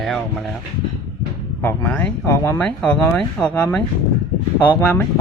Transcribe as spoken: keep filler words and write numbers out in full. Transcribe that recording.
แล้วออกมาแล้ว ออกไหมออกมาไหมออกมาไหมออกมาไหม ออกมาไหม